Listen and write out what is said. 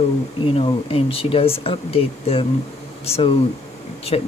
You know, and she does update them, so check.